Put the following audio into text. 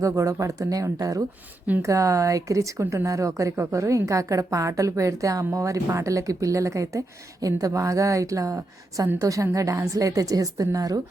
గొడవ పడుతూనే ఉంటారు. ఇంకా ఎక్కిరించుకుంటున్నారు ఒకరికొకరు. ఇంకా అక్కడ పాటలు పెడితే ఆ అమ్మవారి పాటలకి పిల్లలకైతే ఎంత బాగా ఇట్లా సంతోషంగా డ్యాన్సులు అయితే చేస్తున్నారు.